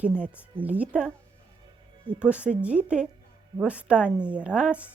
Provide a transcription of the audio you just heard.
Кінець літа і посидіти в останній раз.